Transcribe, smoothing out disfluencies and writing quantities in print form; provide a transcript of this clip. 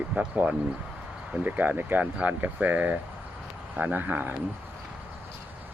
พักผ่อน บรรยากาศในการทานกาแฟ ทานอาหาร